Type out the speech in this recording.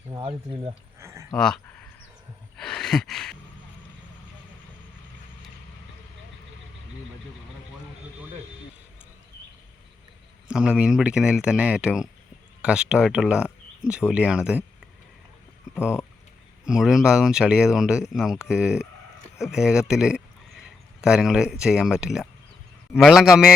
ആദ്യത്തെ മീനാ. വാ. നമ്മൾ മീൻ പിടിക്കുന്നതിൽ തന്നെ ഏറ്റവും കഷ്ടമായിട്ടുള്ള ജോലിയാണിത്. അപ്പോൾ മുഴുവൻ ഭാഗവും ചളിയായതുകൊണ്ട് നമുക്ക് വേഗത്തിൽ കാര്യങ്ങൾ ചെയ്യാൻ പറ്റില്ല. വെള്ളം കമ്മിയായി.